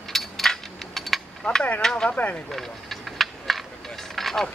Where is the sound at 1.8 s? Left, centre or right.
Centre.